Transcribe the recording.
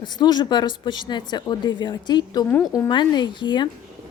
Служба розпочнеться о 9, тому у мене є.